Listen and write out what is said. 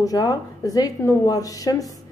زيت نوار الشمس.